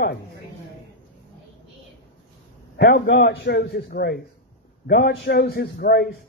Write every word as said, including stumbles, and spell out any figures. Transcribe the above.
How God shows His grace. God shows His grace.